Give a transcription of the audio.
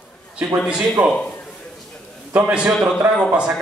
55. Tómese otro trago para sacar.